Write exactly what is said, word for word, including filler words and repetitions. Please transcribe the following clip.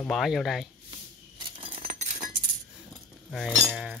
Bỏ vô đây. Rồi.